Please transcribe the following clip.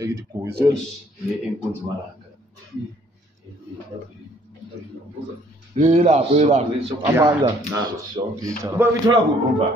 Ithi guze. Ni enkunzi malanga. Yelapho, yelapho. Amandla. Nazo. Uba bithola kuphi umva?